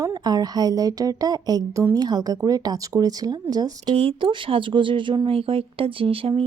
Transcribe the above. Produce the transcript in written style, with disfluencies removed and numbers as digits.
আর হাইলাইটারটা একদমই হালকা করে টাচ করেছিলাম জাস্ট। এই তো সাজগোজের জন্য এই কয়েকটা জিনিস আমি।